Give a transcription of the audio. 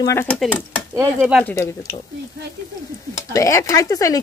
মাটা খাইতে এই যে বালতিটা ভিতরে তো খাইতে চাইলে।